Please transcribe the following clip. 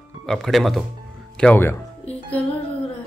आप खड़े मत हो, क्या हो गया? ये कलर लग रहा है।